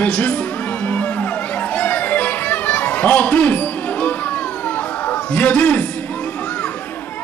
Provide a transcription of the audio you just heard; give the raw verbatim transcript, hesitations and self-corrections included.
Beş yüz. Altı yüz. Yedi yüz.